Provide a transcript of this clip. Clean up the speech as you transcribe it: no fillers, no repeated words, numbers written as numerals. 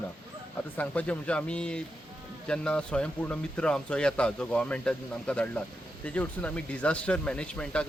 आतां सांगपाचें म्हणजे आमी जेन्ना स्वयंपूर्ण मित्र आमचो येता, जो गोवोरमेंटान आमकां धाडला, तेजे वरसून आमी डिजास्टर मॅनेजमेंटाक.